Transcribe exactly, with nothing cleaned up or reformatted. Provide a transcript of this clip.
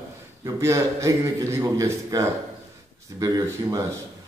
η οποία έγινε και λίγο βιαστικά στην περιοχή μας.